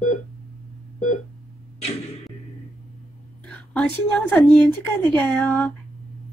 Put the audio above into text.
신영선님 축하드려요.